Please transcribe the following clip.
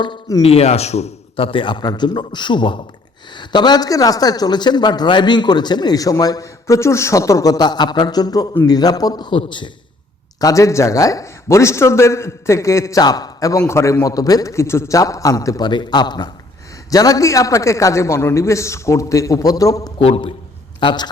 নিয়ে আসুন, তাতে আপনার জন্য শুভ হবে। তবে আজকে রাস্তায় চলেছেন বা ড্রাইভিং করেছেন, এই সময় প্রচুর সতর্কতা আপনার জন্য নিরাপদ হচ্ছে। কাজের জায়গায় বরিষ্ঠদের থেকে চাপ এবং ঘরে মতভেদ কিছু চাপ আনতে পারে আপনার, যারা কি আপনাকে কাজে মনোনিবেশ করতে উপদ্রব করবে। আজ।